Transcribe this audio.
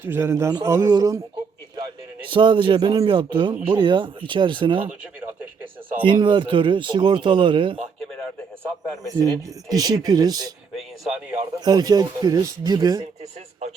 Üzerinden alıyorum. Sadece benim yaptığım buraya içerisine invertörü, sigortaları, dişi priz, erkek priz gibi.